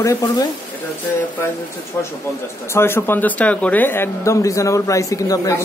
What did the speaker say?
করে পড়বে? এটা হচ্ছে প্রাইস হচ্ছে 650 টাকা। 650 টাকা করে, একদম রিজনেবল প্রাইসে কিন্তু আপনার।